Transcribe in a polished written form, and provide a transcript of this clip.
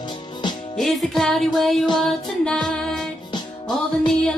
Is it cloudy where you are tonight? All the neon.